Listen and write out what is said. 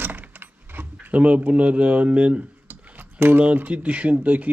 Ama buna rağmen rolanti dışındaki